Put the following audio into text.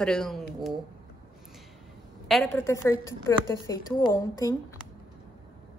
Frango. Era pra eu ter feito ontem.